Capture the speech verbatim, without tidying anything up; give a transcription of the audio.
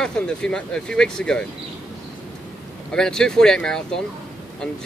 Marathon a few, a few weeks ago. I ran a two forty-eight marathon on